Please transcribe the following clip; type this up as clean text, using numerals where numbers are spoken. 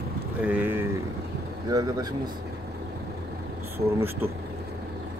Bir arkadaşımız sormuştu.